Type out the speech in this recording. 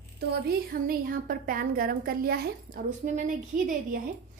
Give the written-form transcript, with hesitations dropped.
तो अभी हमने यहाँ पर पैन गरम कर लिया है और उसमें मैंने घी दे दिया है।